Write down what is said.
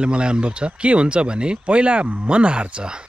मलाई अनुभव छ। के हुन्छ भने पहिला मन हार्छ।